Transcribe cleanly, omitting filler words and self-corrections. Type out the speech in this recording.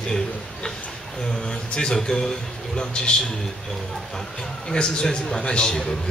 对，这首歌《流浪记》是应该是算是巴奈写的。